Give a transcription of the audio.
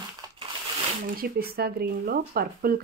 మంచి పిస్తా గ్రీన్లో పర్పుల్.